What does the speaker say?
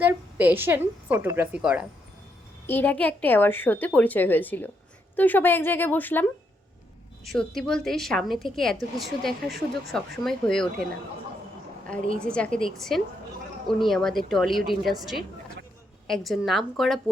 তার passion photography করা। এর আগে একটা অ্যাওয়ার্ড শোতে পরিচয় হয়েছিল, তো সবাই এক জায়গায় বসলাম। সত্যি বলতে সামনে থেকে এত কিছু দেখার সুযোগ সবসময় হয়ে ওঠে না। আর এই যে যাকে দেখছেন, উনি আমাদের টলিউড ইন্ডাস্ট্রির একজন নাম করা।